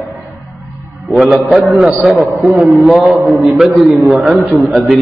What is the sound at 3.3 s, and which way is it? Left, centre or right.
A man's voice, centre.